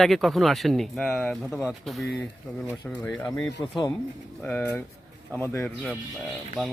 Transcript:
আগে কখনো আসেননি? না, ধন্যবাদ কবি রবিউল মোশাররফ ভাই। আমি প্রথম আমাদের বাংলা।